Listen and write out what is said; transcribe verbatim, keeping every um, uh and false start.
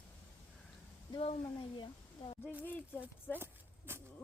Два у мене є. Дивіться, це.